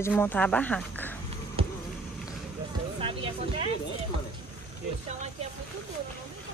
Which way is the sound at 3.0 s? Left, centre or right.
Centre.